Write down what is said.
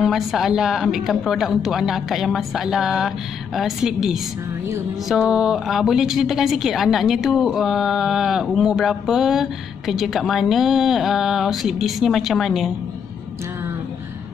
Masalah ambilkan produk untuk anak akak yang masalah slip disc. Ha, ya, so boleh ceritakan sikit anaknya tu umur berapa, kerja kat mana, slip discnya macam mana? Ha.